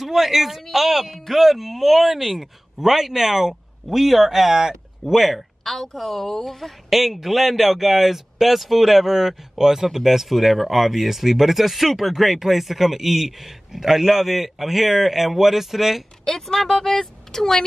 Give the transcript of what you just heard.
What is up? Good morning. Right now, we are at where? Alcove. In Glendale, guys. Best food ever. Well, it's not the best food ever, obviously, but it's a super great place to come and eat. I love it. I'm here, and what is today? It's my Bubba's 20.